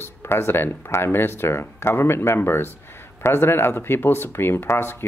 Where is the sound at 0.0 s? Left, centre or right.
Left.